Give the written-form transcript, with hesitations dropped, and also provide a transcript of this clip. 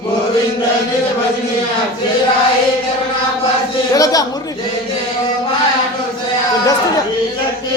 गोविंद निज भजनी त्याला द्या मुरली. जास्त द्या.